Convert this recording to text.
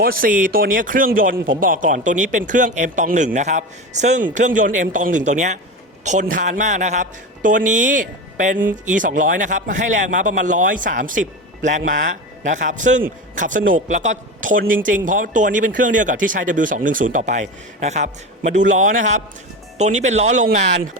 C ตัวนี้เครื่องยนต์ผมบอกก่อนตัวนี้เป็นเครื่อง M ตอง1นะครับ ซึ่งเครื่องยนต์ M ตอง1ตัวนี้ทนทานมากนะครับ ตัวนี้เป็น E 200นะครับ ให้แรงม้าประมาณ 130 แรงม้านะครับ ซึ่งขับสนุกแล้วก็ทนจริงๆ เพราะตัวนี้เป็นเครื่องเดียวกับที่ใช้ W210 ต่อไปนะครับ มาดูล้อนะครับ ตัวนี้เป็นล้อโรงงาน